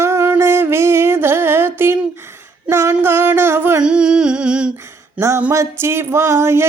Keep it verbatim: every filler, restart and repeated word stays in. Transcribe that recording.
வேதத்தின் நான்கானவன் நமச்சிவாய.